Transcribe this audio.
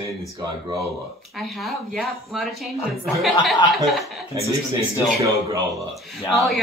Seen this guy grow a lot. I have, yeah, a lot of changes. And you've seen this girl grow a lot. Yeah. Oh,